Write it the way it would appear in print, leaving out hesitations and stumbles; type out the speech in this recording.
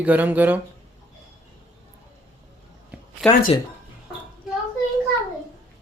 ગરમ ગરમ. કાં છે?